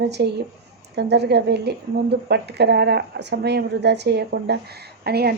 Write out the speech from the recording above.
చెయ్యి. తొందరగా వెళ్ళి మందు పట్టుకురారా, సమయం వృధా చేయకుండా అని.